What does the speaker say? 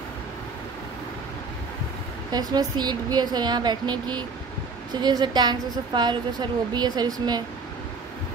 Sir इसमें seat भी है सर यहाँ बैठने की। सर जैसे टैंक से सब फायर होता है सर वो भी है सर इसमें।